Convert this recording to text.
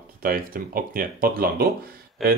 tutaj w tym oknie podglądu.